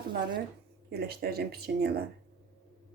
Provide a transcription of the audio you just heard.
Bunları yerləşdirəcəm piçenyaları.